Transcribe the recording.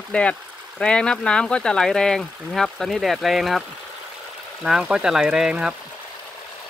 แดดแรงนะครับน้ำก็จะไหลแรงเห็นไหมครับตอนนี้แดดแรงนะครับ น้ำก็จะไหลแรงนะครับ